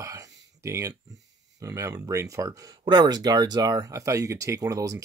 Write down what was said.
Dang it. I'm having a brain fart. Whatever his guards are. I thought you could take one of those and